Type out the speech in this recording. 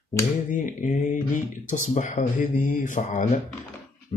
وهذه تصبح هذه فعالة.